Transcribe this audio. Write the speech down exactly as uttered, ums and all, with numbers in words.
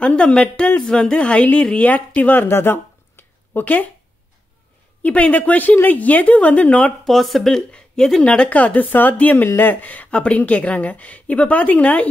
அந்த மெட்டல்ஸ் வந்து ஹைலி ரியாக்டிவாக இருந்தால் தான். ஓகே, இப்போ இந்த கொஷினில் எது வந்து not possible, எது நடக்காது, சாத்தியம் இல்லை அப்படின்னு கேட்குறாங்க. இப்போ பார்த்தீங்கன்னா.